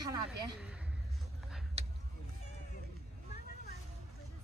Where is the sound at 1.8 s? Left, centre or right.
Centre.